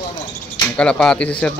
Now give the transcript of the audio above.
May kalapati si Sir.